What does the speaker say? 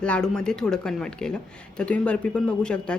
लाडूमध्ये थोडं कन्वर्ट केलं. तर तुम्ही बर्फी पण बघू शकता.